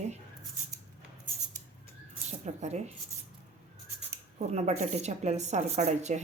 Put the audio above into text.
अशा प्रकारे पूर्ण बटाट्याची आपल्याला साल काढायची आहे.